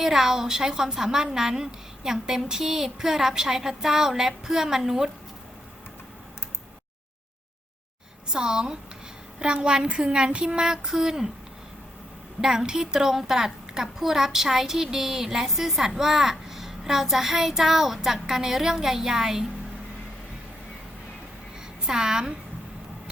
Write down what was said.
เราใช้ความสามารถนั้นอย่างเต็มที่เพื่อรับใช้พระเจ้าและเพื่อมนุษย์ 2. รางวัลคืองานที่มากขึ้น ดังที่ทรงตรัสกับผู้รับใช้ที่ดีและซื่อสัตย์ว่า เราจะให้เจ้าจัดการในเรื่องใหญ่ๆ 3.